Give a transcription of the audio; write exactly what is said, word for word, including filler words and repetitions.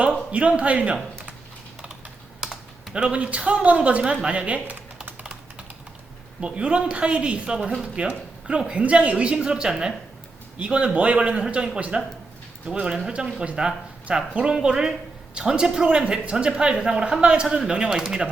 이런 파일명 여러분이 처음 보는 거지만 만약에 뭐 이런 파일이 있어고 해볼게요. 그럼 굉장히 의심스럽지 않나요? 이거는 뭐에 관련된 설정일 것이다? 요거에 관련된 설정일 것이다. 자, 그런 거를 전체 프로그램 대- 전체 파일 대상으로 한 방에 찾아주는 명령어가 있습니다.